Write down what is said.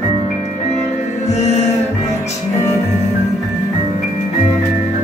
They're watching.